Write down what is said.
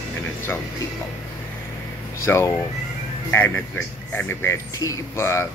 And its own people. So, and if Antifa.